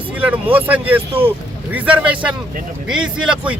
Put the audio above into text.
బీసీలను మోసం చేస్తూ రిజర్వేషన్ బీసీలకు.